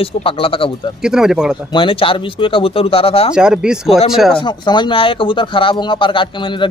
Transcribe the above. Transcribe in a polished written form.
इसको पकड़ा था कबूतर। कितने बजे पकड़ा था? मैंने 4:20 को ये कबूतर उतारा था। 4:20 को? अच्छा। समझ में आया कबूतर खराब होगा, पर काट के मैंने रख।